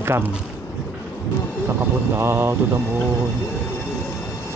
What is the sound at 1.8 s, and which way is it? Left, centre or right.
Speech, right.